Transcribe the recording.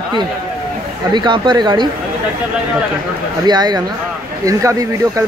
अभी कहाँ पर है गाड़ी? अभी आएगा ना? इनका भी वीडियो कल।